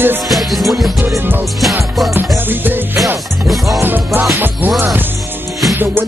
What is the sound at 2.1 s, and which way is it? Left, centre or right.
Music, right.